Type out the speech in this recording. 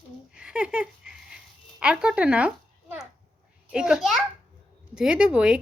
আর কটা নাও। এই ধুয়ে দেবো। এই।